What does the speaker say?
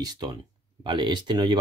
Pistón, ¿vale? Este no lleva.